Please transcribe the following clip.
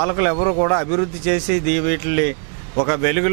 పాలకులు ఎవరు కూడా అభివృద్ధి చేసి వీటిని ఒక వెలుగు.